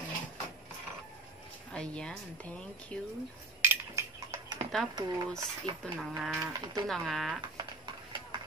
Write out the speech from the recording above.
Ayan, thank you. Tapos, ito na nga. Ito na nga.